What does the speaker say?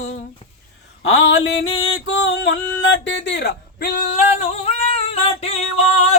ఆలి నీకు మొన్నటిదిర పిల్లలు నిన్నటి వారు.